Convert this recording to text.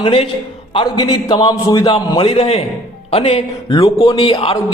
આંગણે જ આરોગ્યની તમામ સુવિધા મળી રહે અને લોકોની આરોગ્ય.